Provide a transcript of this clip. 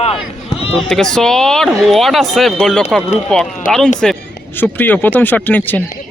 দূর থেকে shot, what a save গোলরক্ষক রূপক, দারুণ সেভ। সুপ্রিয় প্রথম শটটি নিচ্ছেন।